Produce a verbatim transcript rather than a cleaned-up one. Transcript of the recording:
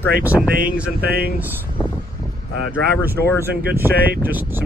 Scrapes and dings and things. Uh, driver's door's in good shape, just some